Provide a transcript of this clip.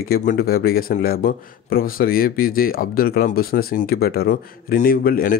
Equipment fabrication லேபும், professor APJ Abdul Kalam business இன்குபேட்டரும், renewable energy.